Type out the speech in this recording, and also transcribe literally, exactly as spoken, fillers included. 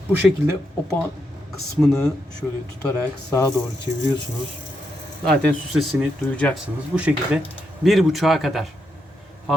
Bu şekilde opa kısmını şöyle tutarak sağa doğru çeviriyorsunuz. Zaten su sesini duyacaksınız. Bu şekilde bir buçuğa kadar.